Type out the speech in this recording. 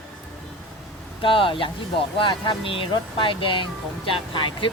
ก็อย่างที่บอกว่าถ้ามีรถป้ายแดงผมจะถ่ายคลิป